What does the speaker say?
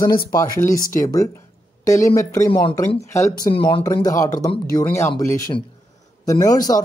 Person is partially stable. Telemetry monitoring helps in monitoring the heart rhythm during ambulation. The nurse or